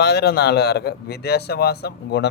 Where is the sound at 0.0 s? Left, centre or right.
Left.